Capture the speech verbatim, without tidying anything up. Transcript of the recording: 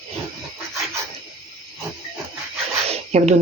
Я буду.